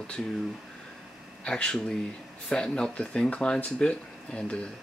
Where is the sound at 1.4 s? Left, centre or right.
Centre.